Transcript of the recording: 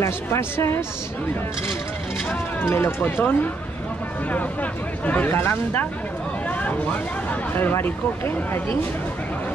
Las pasas, melocotón de Calanda, albaricoque allí.